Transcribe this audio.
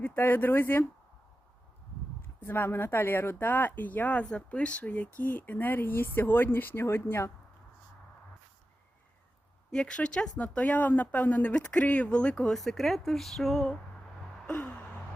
Вітаю, друзі! З вами Наталія Руда, і я запишу, які енергії сьогоднішнього дня. Якщо чесно, то я вам, напевно, не відкрию великого секрету, що